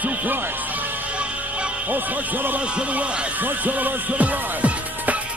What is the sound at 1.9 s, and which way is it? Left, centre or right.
Speech, right.